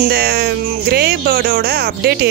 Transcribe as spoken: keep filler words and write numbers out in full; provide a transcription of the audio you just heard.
இந்த grey பேர்டோட update.